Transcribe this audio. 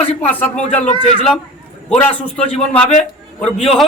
5-7 মৌজার লোক চেয়েছিলাম ওরা সুস্থ জীবন ভাবে ওর বিয়ে হোক।